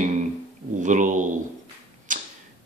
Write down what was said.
Little